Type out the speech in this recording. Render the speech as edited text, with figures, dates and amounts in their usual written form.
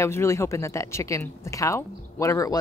I was really hoping that that chicken, the cow, whatever it was,